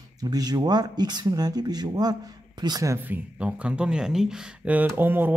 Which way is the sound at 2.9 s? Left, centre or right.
Right.